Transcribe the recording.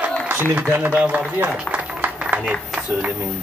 Şimdi bir tane daha vardı ya. Hani söylemeyin.